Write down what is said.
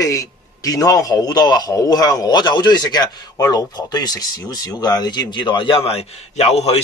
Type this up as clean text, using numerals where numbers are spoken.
係健康好多啊，好香，我就好中意食嘅。我老婆都要食少少㗎，你知唔知道啊？因為有佢。